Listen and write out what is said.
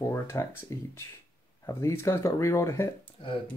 4 attacks each. Have these guys got a reroll to hit?